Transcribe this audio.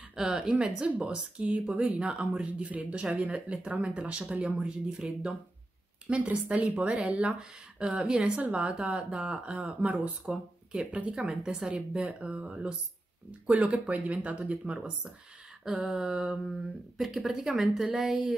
In mezzo ai boschi, poverina, a morire di freddo, cioè viene letteralmente lasciata lì a morire di freddo. Mentre sta lì, poverella, viene salvata da Marosco, che praticamente sarebbe quello che poi è diventato Diet Maros. Perché praticamente lei